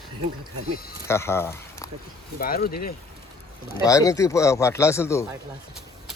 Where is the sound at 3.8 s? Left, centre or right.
Centre.